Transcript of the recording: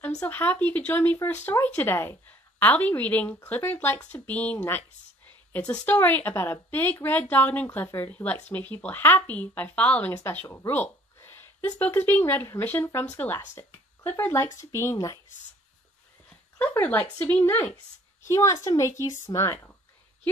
I'm so happy you could join me for a story today. I'll be reading Clifford Likes to Be Nice. It's a story about a big red dog named Clifford who likes to make people happy by following a special rule. This book is being read with permission from Scholastic. Clifford Likes to Be Nice. Clifford likes to be nice. He wants to make you smile.